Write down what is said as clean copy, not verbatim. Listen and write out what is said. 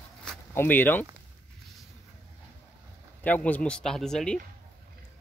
Almeirão. Tem algumas mostardas ali.